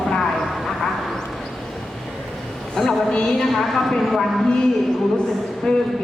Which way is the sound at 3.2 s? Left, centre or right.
Centre.